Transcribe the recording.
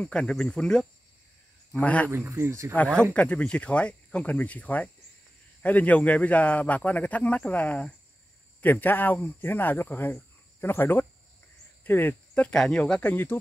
Cần phải bình phun nước mà không cần phải bình xịt khói, không cần bình xịt khói. Hay là nhiều người bây giờ bà con là cái thắc mắc là kiểm tra ao như thế nào cho nó khỏi đốt. Thế thì tất cả nhiều các kênh YouTube.